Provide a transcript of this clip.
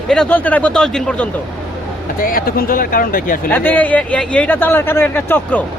এটা চলতে থাকবে 10 দিন পর্যন্ত। আচ্ছা, এতক্ষণ চলার কারণটা কি আসলে? এইটা জ্বালার কারণে একটা চক্র।